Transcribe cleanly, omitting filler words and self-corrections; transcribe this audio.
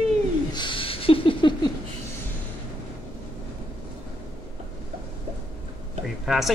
Are you passing?